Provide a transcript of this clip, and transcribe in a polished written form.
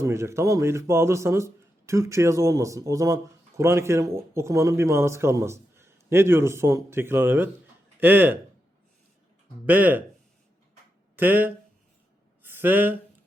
Yazmayacak. Tamam mı? Elif ba alırsanız Türkçe yazı olmasın. O zaman Kur'an-ı Kerim okumanın bir manası kalmaz. Ne diyoruz son tekrar, evet. E, B, T, F.